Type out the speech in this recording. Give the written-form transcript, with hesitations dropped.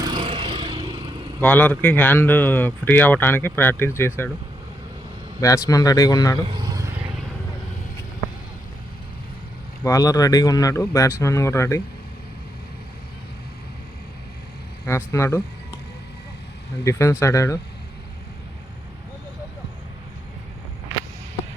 బౌలర్కి hand free అవ్వటానికి practice చేశాడు. Batsmen రెడీగా ఉన్నాడు. బౌలర్ రెడీగా ఉన్నాడు, బ్యాట్స్మెన్ కూడా రెడీ వేస్తున్నాడు. డిఫెన్స్ ఆడాడు.